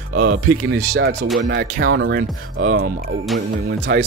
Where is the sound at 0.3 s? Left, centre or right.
Right.